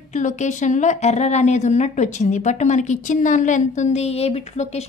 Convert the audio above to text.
లొకేషన్లో ఎర్రర్ అనేది ఉన్నట్టు వచ్చింది. బట్ మనకి ఇచ్చిన దానిలో ఎంత ఉంది? ఏ బిట్ లొకేషన్?